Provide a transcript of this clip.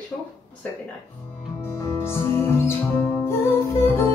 Švův a safety knife.